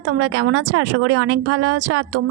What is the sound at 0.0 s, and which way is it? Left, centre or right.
A woman's voice, right.